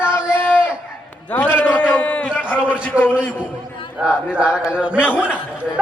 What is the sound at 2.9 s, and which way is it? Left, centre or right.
A man's voice, centre.